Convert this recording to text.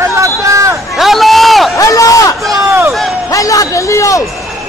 Headlock! Headlock! Headlock, Leo!